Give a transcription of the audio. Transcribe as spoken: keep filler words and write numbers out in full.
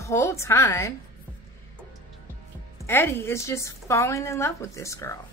Whole time, Eddie is just falling in love with this girl.